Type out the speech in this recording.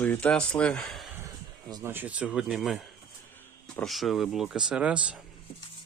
Тесли. Значить, сьогодні ми прошили блок СРС.